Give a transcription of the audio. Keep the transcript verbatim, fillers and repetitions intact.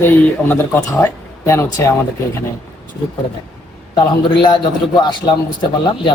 এই ওনাদের কথা হয়, দেন হচ্ছে আমাদেরকে এখানে সুযোগ করে দেয়। তো আলহামদুলিল্লাহ যতটুকু আসলাম বুঝতে পারলাম যে।